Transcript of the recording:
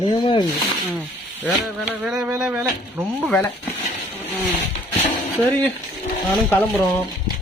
வேலை வேலை வேலை வேலை வேலை, ரொம்ப வேலை. சரிங்க, நானும் கிளம்புறோம்.